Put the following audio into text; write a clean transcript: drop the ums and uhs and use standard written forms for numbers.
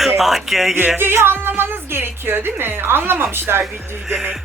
AKG. Videoyu anlamanız gerekiyor, değil mi? Anlamamışlar videoyu demek.